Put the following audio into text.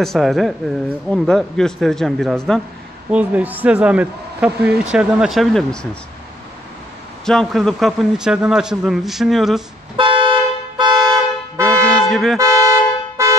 Vesaire. Onu da göstereceğim birazdan. Oğuz Bey, size zahmet kapıyı içeriden açabilir misiniz? Cam kırılıp kapının içeriden açıldığını düşünüyoruz. Gördüğünüz gibi.